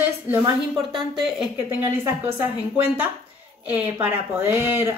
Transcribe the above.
Lo más importante es que tengan esas cosas en cuenta para poder